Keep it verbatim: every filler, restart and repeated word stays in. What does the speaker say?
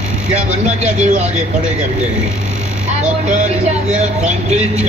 क्या बनना क्या तेरे को आगे पढ़े करके? Doctor, engineer, scientist?